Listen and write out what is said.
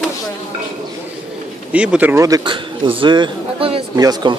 І бутербродик з м'яском.